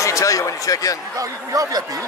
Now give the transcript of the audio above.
She tell you when you check in? You have your bill.